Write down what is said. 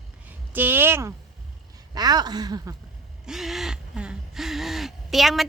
จริง แล้ว เตียงมัน